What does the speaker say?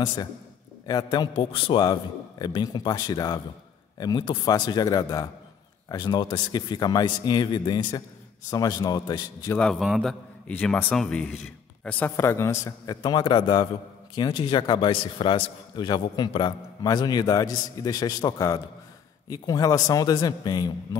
É até um pouco suave, é bem compartilhável, é muito fácil de agradar. As notas que ficam mais em evidência são as notas de lavanda e de maçã verde. Essa fragrância é tão agradável que antes de acabar esse frasco eu já vou comprar mais unidades e deixar estocado. E com relação ao desempenho, não